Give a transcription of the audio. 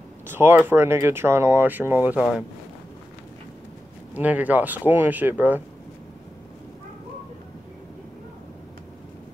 It's hard for a nigga trying to live stream all the time. Nigga got school and shit, bro.